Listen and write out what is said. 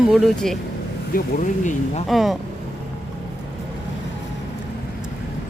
모르지. 네가 모르는 게 있나? 어.